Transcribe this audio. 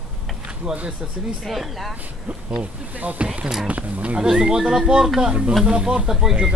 Tu a destra e a sinistra. Oh. Ok. Adesso guarda la porta, poi gioca.